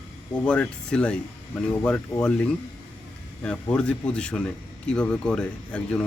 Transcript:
Overhead সেলাই মানে overhead ওয়ার্লিং 4G পজিশনে কিভাবে করে একজন।